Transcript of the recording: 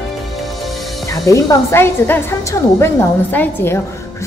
자, 메인방 사이즈가 3500 나오는 사이즈예요.